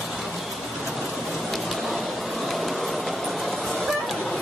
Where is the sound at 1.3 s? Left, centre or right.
Centre.